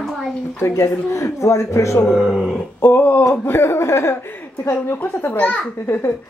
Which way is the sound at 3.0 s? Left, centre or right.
Left.